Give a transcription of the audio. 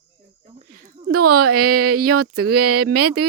Ntuj, es yog txwv me twb.